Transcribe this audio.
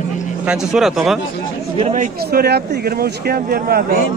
Qancha so'radi, tog'a? 22 so'rayapti, 23 ga ham bermadi.